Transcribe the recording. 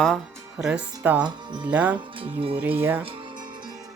Хреста для Юрія.